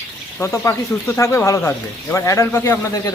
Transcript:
তত পাখি সুস্থ থাকবে, ভালো থাকবে। এবার অ্যাডাল্ট পাখি আপনাদেরকে।